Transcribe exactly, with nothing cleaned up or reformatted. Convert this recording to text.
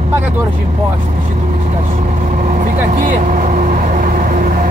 Pagadores de impostos de Duque de Caxias. Fica aqui.